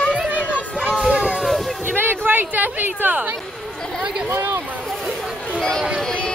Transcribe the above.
You made a great Death Eater. Can I get my arm round?